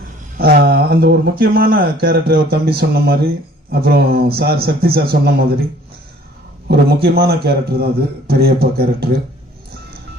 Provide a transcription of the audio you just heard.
அந்த ஒரு முக்கியமான கேரக்டர், ஒரு தம்பி சொன்ன மாதிரி, அப்புறம் சார் சக்தி சார் சொன்ன மாதிரி ஒரு முக்கியமான கேரக்டர் தான் அது, பெரியப்பா கேரக்டரு.